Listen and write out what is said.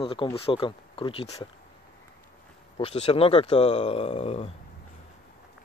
На таком высоком крутиться. Потому что все равно как-то.